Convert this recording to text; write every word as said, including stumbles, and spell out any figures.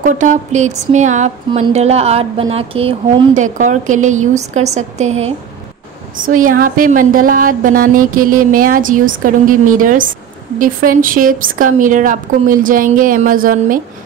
Kota plates में आप Mandla art बना के होम डेकोर के लिए यूज़ कर सकते हैं। सो, यहाँ पे मंडला आर्ट बनाने के लिए मैं आज यूज़ करूँगी mirrors. Different shapes का मिरर आपको मिल जाएंगे अमेज़ोन में।